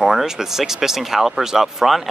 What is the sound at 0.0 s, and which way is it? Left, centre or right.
Speech, centre.